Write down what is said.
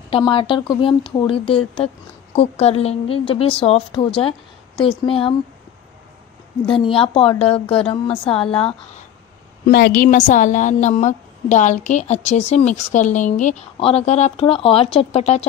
टमाटर को भी हम थोड़ी देर तक कुक कर लेंगे। जब ये सॉफ्ट हो जाए तो इसमें हम धनिया पाउडर, गरम मसाला, मैगी मसाला, नमक डाल के अच्छे से मिक्स कर लेंगे। और अगर आप थोड़ा और चटपटा।